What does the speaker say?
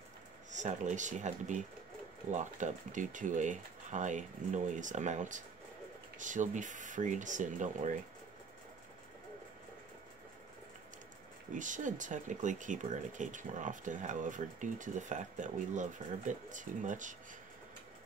Sadly, she had to be locked up due to a high noise amount. She'll be freed soon, don't worry. We should technically keep her in a cage more often, however, due to the fact that we love her a bit too much.